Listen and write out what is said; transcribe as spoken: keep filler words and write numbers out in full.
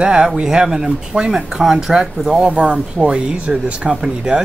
That we have an employment contract with all of our employees, or this company does.